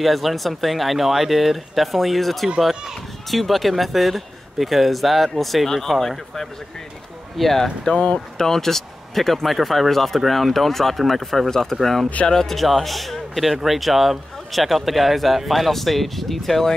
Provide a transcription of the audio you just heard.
You guys learned something. I know I did. Definitely use a two bucket method because that will save your car. Microfibers are created equal. Yeah, don't just pick up microfibers off the ground. Don't drop your microfibers off the ground. Shout out to Josh. He did a great job. Check out the guys at Final Stage Detailing.